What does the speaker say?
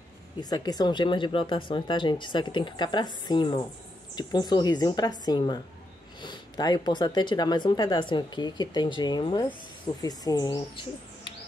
Isso aqui são gemas de brotações, tá, gente? Isso aqui tem que ficar pra cima, ó. Tipo um sorrisinho pra cima. Tá? Eu posso até tirar mais um pedacinho aqui, que tem gemas suficiente.